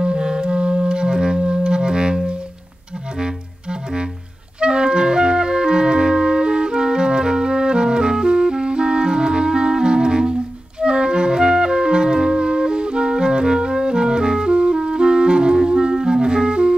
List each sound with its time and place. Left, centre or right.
0.0 s music: right
4.6 s clarinet: right
10.8 s music: right